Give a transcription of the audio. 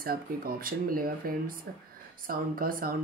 आपको एक ऑप्शन मिलेगा फ्रेंड्स साउंड का, साउंड।